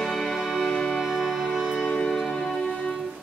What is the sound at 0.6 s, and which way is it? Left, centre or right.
Music, centre.